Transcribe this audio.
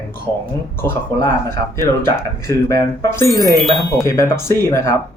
ของโคคาโคล่านะครับที่เรารู้จักกันคือแบรนด์เป๊ปซี่นั่นเองนะครับผมโอเคแบรนด์เป๊ปซี่นะครับ